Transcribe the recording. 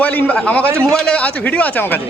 আমার কাছে মোবাইলে আছে, ভিডিও আছে আমার কাছে।